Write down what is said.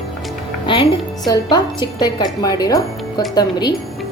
And ಸ್ವಲ್ಪ ಚಿಕ್ಕದಾಗಿ cut ಮಾಡಿರೋ ಕೊತ್ತಂಬರಿ.